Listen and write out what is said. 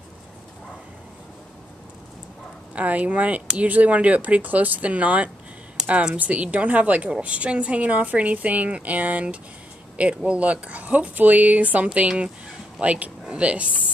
You usually want to do it pretty close to the knot, so that you don't have like little strings hanging off or anything, and it will look hopefully something like this.